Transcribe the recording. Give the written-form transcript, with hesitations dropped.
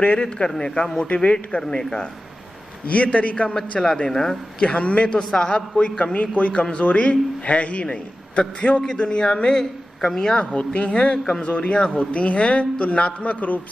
प्रेरित करने का, मोटिवेट करने का ये तरीका मत चला देना कि हम में तो साहब कोई कमी, कोई कमजोरी है ही नहीं। तथ्यों की दुनिया में कमियां होती हैं, कमजोरियां होती हैं, तुलनात्मक रूप।